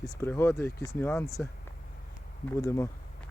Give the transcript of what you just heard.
Якісь пригоди, якісь нюанси. Будемо.